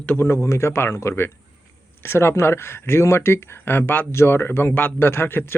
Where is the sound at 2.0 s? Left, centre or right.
Left.